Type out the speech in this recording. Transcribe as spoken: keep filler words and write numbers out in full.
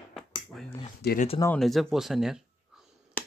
धेरै त नहुने चाहिँ पोषण यार।